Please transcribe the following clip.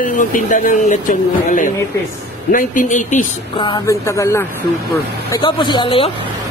Magtinda ng lechon ng Ale? 1980s. 1980s. Grabe, ang tagal na. Super. Ikaw po si Aleo?